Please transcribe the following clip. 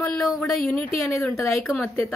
లో కూడా యూనిటీ అనేది ఉంటుంది, ఐకమత్యత.